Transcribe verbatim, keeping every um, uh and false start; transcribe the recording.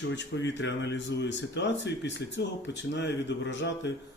Очищувач повітря аналізує ситуацію і після цього починає відображати.